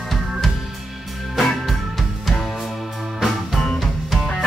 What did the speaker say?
(no speech)